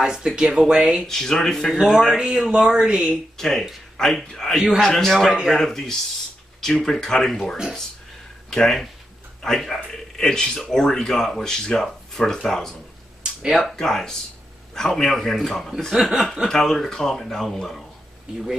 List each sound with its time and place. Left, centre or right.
0.0 s speech: centre
0.7 s speech: centre
1.0 s speech: centre
1.8 s a man's voice: centre
3.3 s speech: centre
4.6 s a man's voice: centre
4.8 s a man's voice: centre
13.2 s a sound: centre
13.6 s a man's voice: centre
15.9 s speech: centre
16.4 s speech: centre